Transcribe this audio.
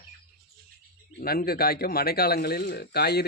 நன்கு காய்க்கும். மழைக்காலங்களில் காய்கறி.